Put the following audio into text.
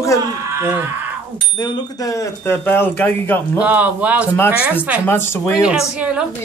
Look at, yeah. Lou, look at the bell Gaggy got him. Look. Oh wow! To match the wheels. Bring it out here, look.